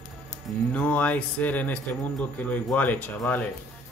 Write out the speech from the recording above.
No hay ser en este mundo que lo iguale, chavales.